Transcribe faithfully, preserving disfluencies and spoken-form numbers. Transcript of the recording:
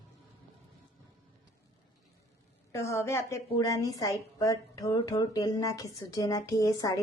તો હવે આપણે પૂડાની સાઈડ પર થોડું થોડું તેલ નાખીશું, જેનાથી એ સારી.